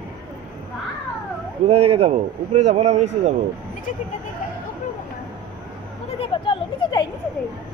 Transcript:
কোথায় থেকে যাবো? উপরে যাবো না নিচে যাবো? নিচে থেকে দেখে উপরে যাবো। কোথায় যাবো? চলো নিচে যাই, নিচে যাই।